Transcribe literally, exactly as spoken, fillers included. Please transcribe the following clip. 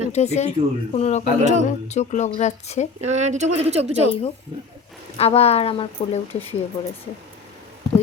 উঠেছে কোনো রকম ভাবে, চোখ লগড়াচ্ছে। দু চোখ, দু চোখ, দু চোখ। যাই হোক, আবার আমার কোলে উঠে শুয়ে পড়েছে। তো।